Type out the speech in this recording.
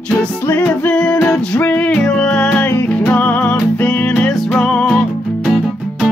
Just living a dream like nothing is wrong.